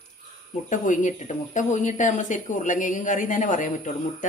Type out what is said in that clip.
മുട്ട പുഴുങ്ങിയിട്ടിട്ട് നമ്മൾ ശരിക്കും ഉരുളങ്കിഴങ്ങും കറി തന്നെ പറയാൻ പറ്റുള്ളൂ. മുട്ട.